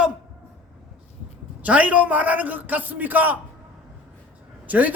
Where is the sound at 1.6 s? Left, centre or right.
Right.